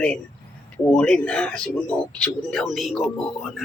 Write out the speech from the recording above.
เล่น 5 0 6 0 เท่านี้ก็พอนะ